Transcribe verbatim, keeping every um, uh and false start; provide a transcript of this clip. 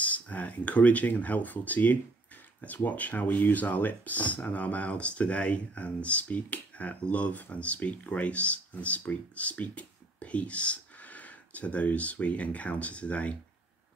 Uh, encouraging and helpful to you. Let's watch how we use our lips and our mouths today and speak uh, love and speak grace and speak, speak peace to those we encounter today.